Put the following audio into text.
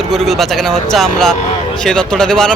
গরুগুলো বেচা কেনা হচ্ছে, আমরা সেই তথ্যটা দেবো। আর।